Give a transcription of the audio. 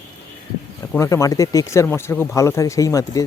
কোনো একটা মাটিতে টেক্সচার ময়েশ্চার খুব ভালো থাকে সেই মাটিতে।